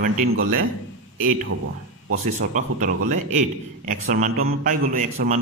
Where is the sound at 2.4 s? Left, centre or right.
Right.